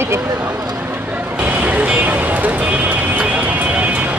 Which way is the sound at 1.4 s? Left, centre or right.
Right.